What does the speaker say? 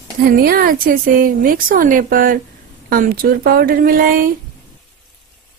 धनिया अच्छे से मिक्स होने पर अमचूर पाउडर मिलाएं।